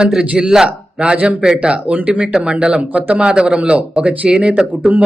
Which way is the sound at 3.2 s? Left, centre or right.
Right.